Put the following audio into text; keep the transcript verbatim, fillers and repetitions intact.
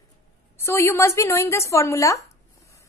So you must be knowing this formula.